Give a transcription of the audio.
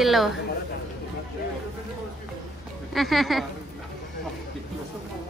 Kilo.